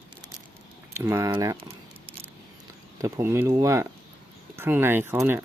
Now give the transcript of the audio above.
มาแล้ว แต่ผมไม่รู้ว่า ข้างในเขาเนี่ย